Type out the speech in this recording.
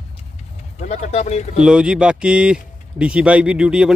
मैं कट्टा पनीर। लो जी, बाकी डीसी बाई भी ड्यूटी अपनी।